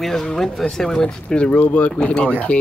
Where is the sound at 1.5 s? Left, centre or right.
Left.